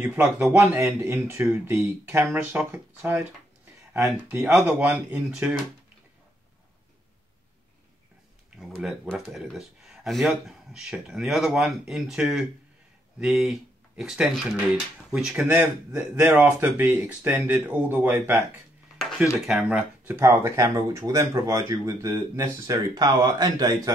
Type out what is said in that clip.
You plug the one end into the camera socket side and the other one into, oh, we'll have to edit this, and the other, shit, and the other one into the extension lead, which can thereafter be extended all the way back to the camera to power the camera, which will then provide you with the necessary power and data.